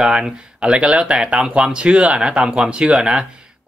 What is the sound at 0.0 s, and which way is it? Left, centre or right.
Speech, centre.